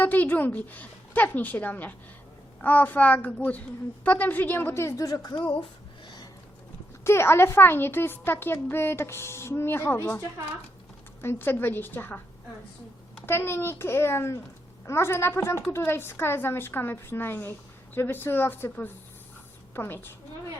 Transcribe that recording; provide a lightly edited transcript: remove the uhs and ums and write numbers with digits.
Do tej dżungli. Tepnij się do mnie. O fuck, głód. Potem przyjdziemy, bo tu jest dużo krów. Ty, ale fajnie, to jest tak jakby tak śmiechowo. 200H. C20H. A, Ten nick, może na początku tutaj w skale zamieszkamy przynajmniej, żeby surowce pomieć. No wiem.